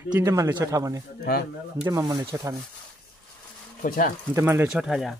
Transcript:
တံၤတမၤလၢဆီထါမးန့ၣ်, နတမၤလၢဆီထါန့ၣ်, နတမၤလၢဆီထါယၤ.